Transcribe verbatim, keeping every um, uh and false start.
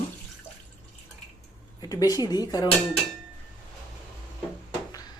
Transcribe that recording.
একটু বেশি দিই, কারণ।